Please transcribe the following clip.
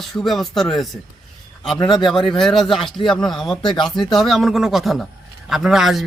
সুব্যবস্থা রয়েছে। আপনারা ব্যাপারী ভাইয়েরা যে আসলেই আপনার আমার থেকে গাছ নিতে হবে এমন কোনো কথা না। আপনারা আসবেন।